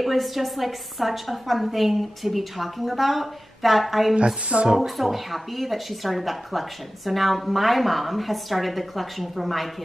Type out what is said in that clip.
It was just like such a fun thing to be talking about that I'm so, so happy that she started that collection. So now my mom has started the collection for my kids.